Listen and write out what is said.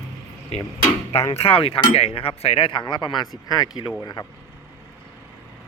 เนี่ยถังข้าวนี่ถังใหญ่นะครับ ใส่ได้ถังละประมาณ 15 กิโลนะครับ